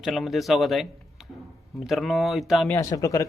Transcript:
चॅनलमध्ये स्वागत आहे. मित्रांनो, इथं आम्ही अशा प्रकारे.